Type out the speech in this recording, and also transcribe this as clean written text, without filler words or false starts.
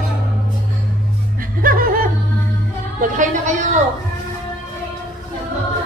Mag-hi na kayo!